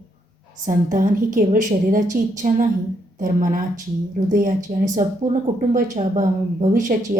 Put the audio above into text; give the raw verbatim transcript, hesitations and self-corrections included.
संतान ही केवळ शरीराची इच्छा नाही, तर मनाची, हृदयाची आणि संपूर्ण कुटुंबाच्या भविष्याची.